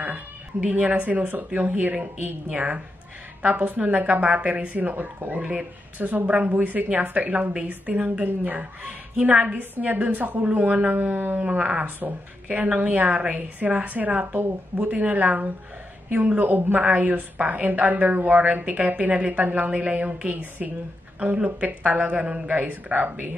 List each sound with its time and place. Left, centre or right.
0.7 s a woman's voice: right
2.5 s a woman's voice: right
3.4 s a woman's voice: right
5.4 s a woman's voice: right
9.2 s a woman's voice: right
9.6 s a woman's voice: right
11.0 s speech: right
11.4 s speech: right
12.0 s speech: right
12.4 s a woman's voice: right
16.3 s a woman's voice: right
16.8 s a woman's voice: right
21.5 s a woman's voice: right
22.5 s a woman's voice: right